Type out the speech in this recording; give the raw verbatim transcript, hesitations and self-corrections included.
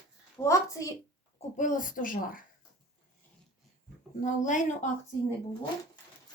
По акції купила стожар. На олейну акції не було.